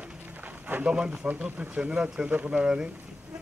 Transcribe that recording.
కొంతమంది సంతృప్తి చెందినా చెందకున్నా కానీ.